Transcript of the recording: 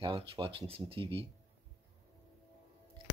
Couch watching some TV.